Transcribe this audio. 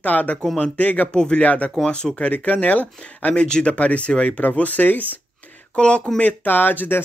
Untada com manteiga, polvilhada com açúcar e canela. A medida apareceu aí para vocês. Coloco metade